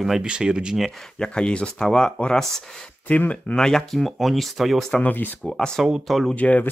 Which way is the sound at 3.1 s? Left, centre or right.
Left.